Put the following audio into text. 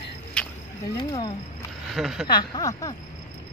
Galing oh.